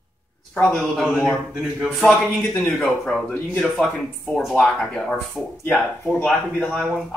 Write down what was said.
It's probably a little bit more. The new GoPro. Fuck it, you can get the new GoPro. You can get a fucking 4 black, I guess, or 4. Yeah, 4 black would be the high one.